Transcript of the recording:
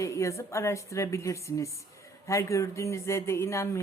Yazıp araştırabilirsiniz. Her gördüğünüze de inanmayın.